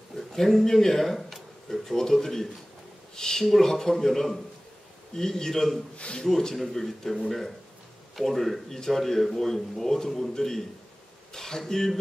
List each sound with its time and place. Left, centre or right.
0.1 s a man's voice: centre
5.9 s speech: left
6.5 s a man's voice: centre